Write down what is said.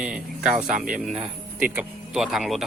93M นะติดกับตัวถังรถ